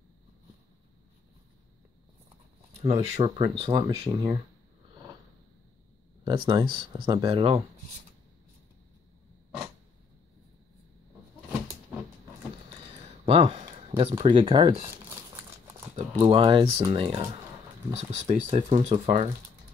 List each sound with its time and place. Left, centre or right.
2.8 s speech: right
6.2 s speech: centre
13.2 s speech: right
16.0 s speech: right